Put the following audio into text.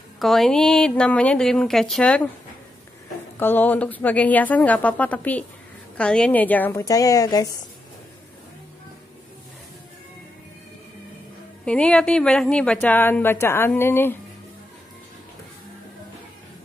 Kalau ini namanya dreamcatcher. Kalau untuk sebagai hiasan nggak apa-apa, tapi kalian ya jangan percaya ya guys. Ini lihat nih, banyak nih bacaan-bacaan ini.